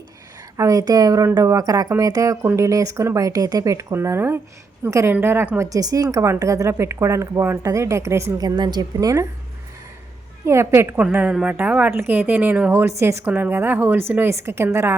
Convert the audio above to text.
అవైతే రెండు, ఒక రకం అయితే కుండీలో వేసుకొని బయట అయితే పెట్టుకున్నాను. ఇంకా రెండో రకం వచ్చేసి ఇంకా వంటగదిలో పెట్టుకోవడానికి బాగుంటుంది డెకరేషన్ కింద అని చెప్పి నేను పెట్టుకుంటున్నాను అనమాట. వాటికి అయితే నేను హోల్స్ చేసుకున్నాను కదా, హోల్స్లో ఇసుక కింద.